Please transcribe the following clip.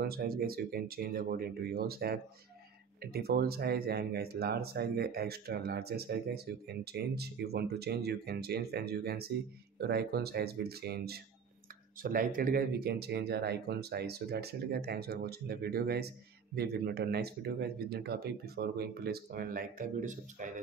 Size guys, you can change according to yourself. Default size and guys large size guys, extra larger size guys, you can change. You want to change, you can change, and you can see your icon size will change. So like that guys, we can change our icon size. So that's it guys, thanks for watching the video guys. We will meet on next video guys with new topic. Before going, please comment, like the video, subscribe.